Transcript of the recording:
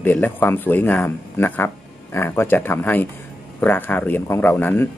เด่นและความสวยงามนะครับก็จะทำให้ ราคาเหรียญของเรานั้น